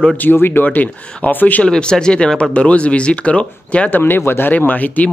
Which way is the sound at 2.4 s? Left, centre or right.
Left.